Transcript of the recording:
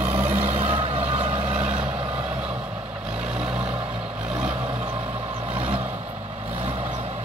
(no speech)